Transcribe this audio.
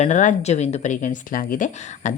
ಗಣರಾಜ್ಯವೆಂದು ಪರಿಗಣಿಸಲಾಗಿದೆ.